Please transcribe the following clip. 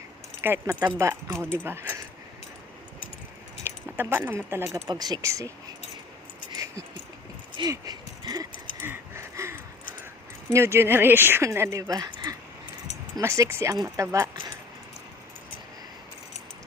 Kahit mataba, oh, di ba? Mataba naman talaga pag sexy. New generation na, di ba? Mas sexy ang mataba.